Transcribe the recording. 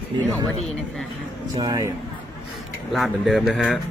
นี่นะฮะ ของว่าดีนะคะ ใช่ ราดเหมือนเดิมนะฮะ